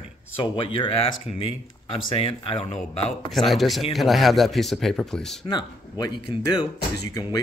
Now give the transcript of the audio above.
So what you're asking me, I'm saying I don't know about. Can I have that piece of paper, please? No. What you can do is you can wait.